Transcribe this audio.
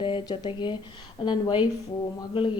ಜೊತೆಗೆ ನನ್ನ ವೈಫು, ಮಗಳಿಗೆ.